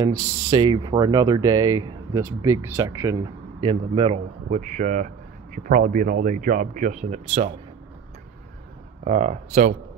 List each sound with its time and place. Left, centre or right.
0.0 s speech: centre
9.0 s speech: right